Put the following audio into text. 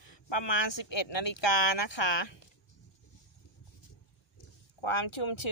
ประมาณ 11 นาฬิกานะคะ ความชุ่มชื้น